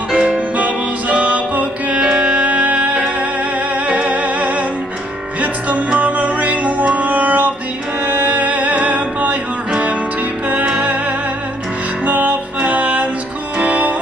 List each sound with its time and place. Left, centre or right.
0.1 s music: right
12.1 s music: right